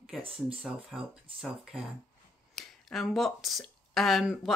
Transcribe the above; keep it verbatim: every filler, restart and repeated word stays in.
get some self-help and self-care. And what, um, what